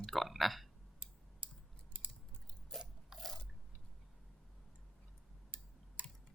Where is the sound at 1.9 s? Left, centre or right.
Right.